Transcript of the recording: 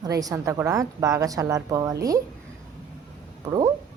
Rice అంతా కూడా బాగా చల్లారిపోవాలి. ఇప్పుడు.